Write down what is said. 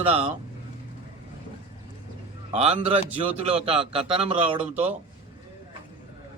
ఆంధ్రజ్యోతిలో ఒక కథనం రావడంతో.